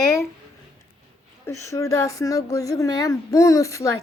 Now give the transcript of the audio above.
Şurada aslında gözükmeyen bonus slide.